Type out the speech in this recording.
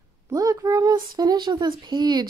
Look, we're almost finished with this page.